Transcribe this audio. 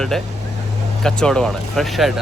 കച്ചവടമാണ് ഫ്രഷായിട്ട്.